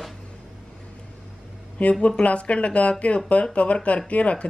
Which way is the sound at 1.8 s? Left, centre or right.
Left.